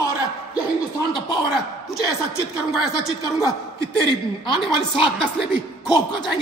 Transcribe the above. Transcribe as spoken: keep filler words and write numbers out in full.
है, ये हिंदुस्तान का पावर है। तुझे ऐसा चित करूंगा, ऐसा चित करूंगा कि तेरी आने वाली सात नस्लें भी खौफ खा जाएंगी।